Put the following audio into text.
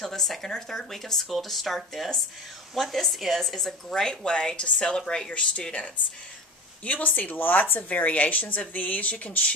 Till the second or third week of school to start this. What this is, is a great way to celebrate your students. You will see lots of variations of these. You can